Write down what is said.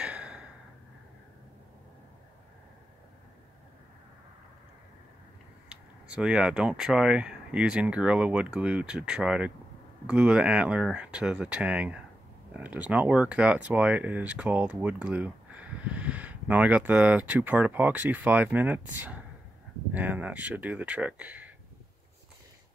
So yeah, don't try using Gorilla Wood Glue to try to glue the antler to the tang. That does not work. That's why it is called wood glue. Now I got the two-part epoxy, 5 minutes, and that should do the trick.